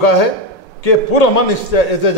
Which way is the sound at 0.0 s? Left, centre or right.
Left.